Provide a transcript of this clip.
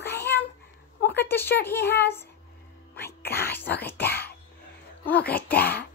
Look at him. Look at the shirt he has. My gosh, look at that. Look at that.